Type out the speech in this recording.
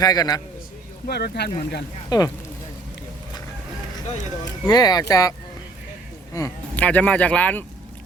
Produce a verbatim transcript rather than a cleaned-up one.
ล้ายกันนะ ว่ารสชาติเหมือนกัน เออ เนี่ยอาจจะ อืมอาจจะมาจากร้าน